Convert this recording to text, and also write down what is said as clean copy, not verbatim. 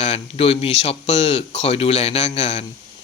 าน โดยมีชอปเปอร์คอยดูแลหน้างาน